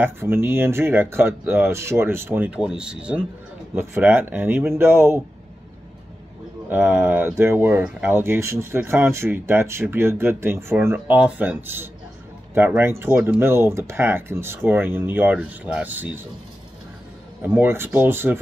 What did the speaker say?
From a knee injury that cut short his 2020 season. Look for that. And even though there were allegations to the contrary, that should be a good thing for an offense that ranked toward the middle of the pack in scoring and yardage last season. A more explosive